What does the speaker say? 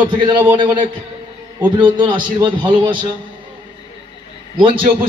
থেকে জানাবো অনেক অনেক অভিনন্দন, আশীর্বাদ, ভালোবাসা। মঞ্চে।